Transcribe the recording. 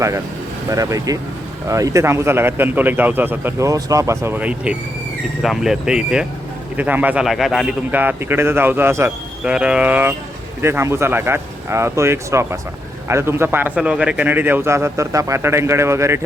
लागत बऱ्यापैकी. इथे थांबूचा लागत. कणकवलीक जायचं असत तर ह्यो स्टॉप असा बघा इथे. इथे थांबले आहेत ते. इथे इथे थांबायचा लागत आणि तुमका तिकडे जर जायचं असत तर तिथे थांबूचा लागत. तो एक स्टॉप असा. आता तुमचा पार्सल वगैरे कनेडी द्यायचा असत तर त्या पाताड्यांकडे वगैरे.